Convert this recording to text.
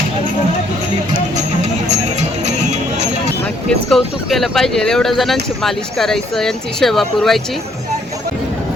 नक्कीच कौतुक केलं पाहिजे, एवढ्या जणांची मालिश करायचं, यांची सेवा पुरवायची.